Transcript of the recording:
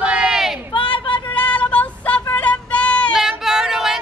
Flame! 500 animals suffered in vain! Lamberto and